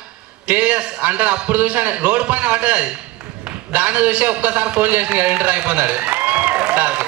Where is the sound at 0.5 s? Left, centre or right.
Right.